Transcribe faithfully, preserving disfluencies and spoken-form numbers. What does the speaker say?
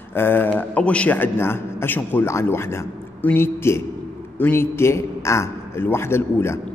آه، أول شيء عندنا إيش نقول عن الوحدة؟ Unité، unité un، الوحدة الأولى.